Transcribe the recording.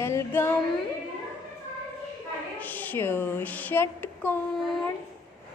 शलगम, श षटकोण।